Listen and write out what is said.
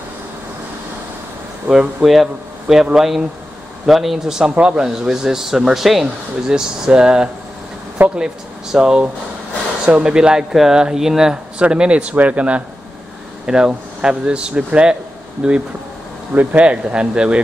We have running into some problems with this machine, with this forklift. So maybe like in 30 minutes we're gonna, have this repaired, and we're.